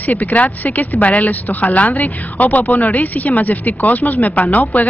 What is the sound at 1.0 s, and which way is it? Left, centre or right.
A woman's voice, left.